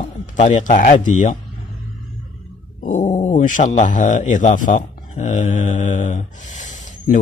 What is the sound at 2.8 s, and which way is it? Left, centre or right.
Speech, left.